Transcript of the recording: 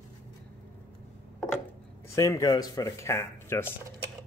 Same goes for the cap, just